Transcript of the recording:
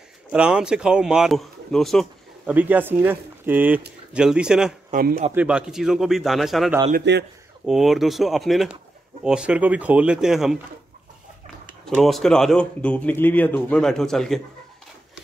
आराम से खाओ मार। दोस्तों अभी क्या सीन है कि जल्दी से ना हम अपने बाकी चीज़ों को भी दाना शाना डाल लेते हैं और दोस्तों अपने ना ऑस्कर को भी खोल लेते हैं हम। चलो ऑस्कर आ जाओ, धूप निकली हुई है, धूप में बैठो चल के।